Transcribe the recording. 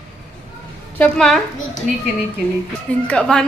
చెప్పమా. నీకే నీకే నీకే. ఇంకా వన్.